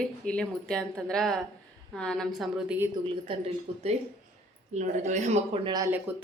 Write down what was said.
ಇಲ್ಲೇ ಮುತ್ಯ ಅಂತಂದ್ರೆ ನಮ್ಮ ಸಮೃದ್ಧಿಗೆ ತುಗ್ಲಿಕತ್ತಾನ್ರಿ ಇಲ್ಲಿ ಕೂತ್ರಿ. ಇಲ್ಲಿ ನೋಡ್ರಿ, ಜೋಳಿ ಮಕ್ಕೊಂಡಳ ಅಲ್ಲೇ ಕೂತು.